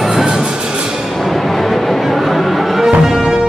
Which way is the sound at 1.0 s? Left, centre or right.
Centre.